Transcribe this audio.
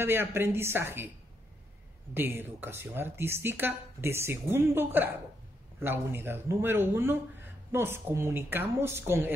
De aprendizaje de educación artística de segundo grado, la unidad número 1, nos comunicamos con el